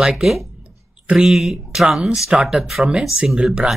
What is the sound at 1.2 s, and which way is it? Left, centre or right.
Speech, centre.